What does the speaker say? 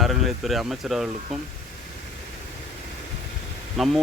அறநிலையத்துறை அமைச்சர் அவர்களுக்கும் நம்ம.